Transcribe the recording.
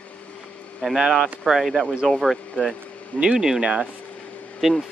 And that osprey that was over at the new nest didn't